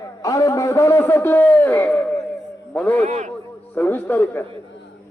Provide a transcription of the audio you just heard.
आणि मैदानासाठी मनोज 26 तारीख आहे.